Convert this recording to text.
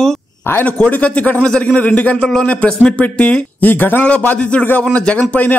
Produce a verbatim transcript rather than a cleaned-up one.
ఆయన కోడికత్తి ఘటన జరిగిన రెండు గంటల్లోనే ప్రెస్ మీట్ పెట్టి ఈ ఘటనలో బాధితుడిగా ఉన్న జగన్ పైనే